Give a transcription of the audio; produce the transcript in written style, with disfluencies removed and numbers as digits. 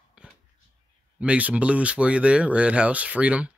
Made some blues for you there. Red House, Freedom.